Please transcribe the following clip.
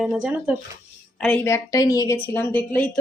না, জানো তো। আর এই ব্যাগটাই নিয়ে গেছিলাম, দেখলেই তো।